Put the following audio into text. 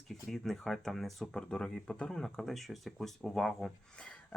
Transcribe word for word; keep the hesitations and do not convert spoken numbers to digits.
Рідних, хай там не супер дорогий подарунок, але щось, якусь увагу.